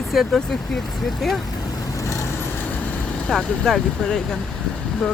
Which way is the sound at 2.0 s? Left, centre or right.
Left.